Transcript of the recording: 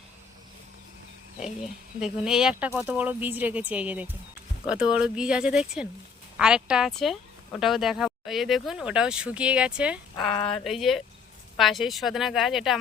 এই যে দেখুন, এই একটা কত বড় বীজ রেখেছি, এই যে দেখুন কত বড় বীজ আছে দেখছেন। আরেকটা আছে, ওটাও দেখা। এই যে দেখুন, ওটাও শুকিয়ে গেছে। আর এই যে পাশেই সজনা গাছ, এটা।